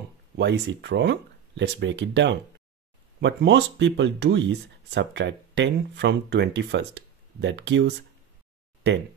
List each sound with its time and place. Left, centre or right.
0.4 s speech: right